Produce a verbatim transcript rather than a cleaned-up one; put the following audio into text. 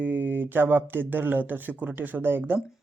च्या बाबतीत धरलं तर सिक्युरिटीसुद्धा एकदम.